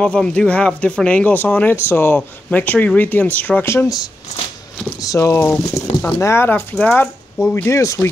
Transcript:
Of them do have different angles on it, so make sure you read the instructions. So on that, after that, what we do is we